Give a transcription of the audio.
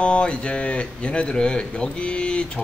이제 얘네들을 여기.